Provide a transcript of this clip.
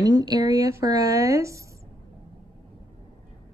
Area for us.